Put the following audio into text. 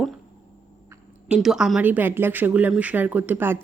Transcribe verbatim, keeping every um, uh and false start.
কিন্তু আমারই bad luck, সেগুলো আমি শেয়ার করতে পারছি।